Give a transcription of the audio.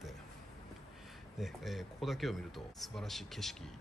ね、ここだけを見ると素晴らしい景色。